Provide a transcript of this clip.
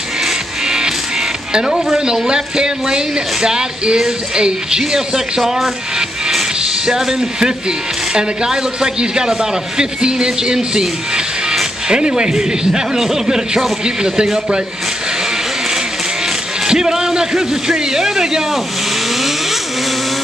And over in the left-hand lane, that is a GSXR 750. And the guy looks like he's got about a 15-inch inseam. Anyway, he's having a little bit of trouble keeping the thing upright. Keep an eye on that Christmas tree. There they go.